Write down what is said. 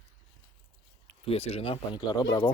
Tu jest Jerzyna, pani Klaro, brawo.